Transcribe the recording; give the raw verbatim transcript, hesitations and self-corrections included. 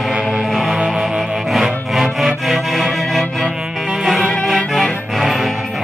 (no speech)